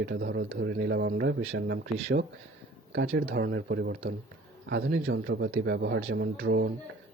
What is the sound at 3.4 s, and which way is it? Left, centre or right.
Speech, right.